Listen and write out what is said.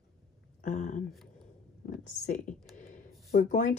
Let's see. We're going